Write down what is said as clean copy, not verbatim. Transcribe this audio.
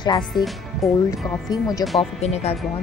Classic cold coffee. मुझे coffee पीने का बहुत।